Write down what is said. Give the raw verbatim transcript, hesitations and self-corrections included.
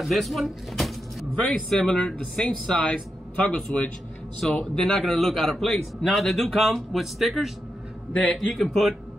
This one, very similar, the same size toggle switch, so they're not gonna look out of place. Now they do come with stickers that you can put.